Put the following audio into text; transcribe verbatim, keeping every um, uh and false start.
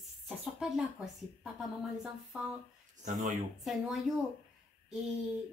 Ça sort pas de là, quoi. C'est papa, maman, les enfants. C'est un noyau. C'est un noyau. Et.